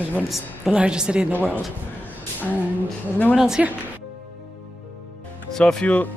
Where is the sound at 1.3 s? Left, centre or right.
Left.